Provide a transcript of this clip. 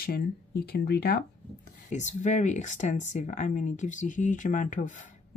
You can read up. It's very extensive. I mean, it gives you a huge amount of